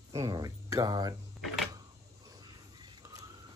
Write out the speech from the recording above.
Oh my God.